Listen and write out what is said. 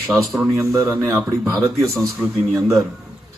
શાસ્ત્રોની અંદર અને આપણી ભારતીય સંસ્કૃતિની અંદર.